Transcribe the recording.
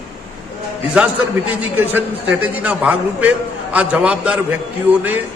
Disaster mitigation સ્ટ્રેટેજીના ભાગરૂપે આ જવાબદાર વ્યક્તિઓને.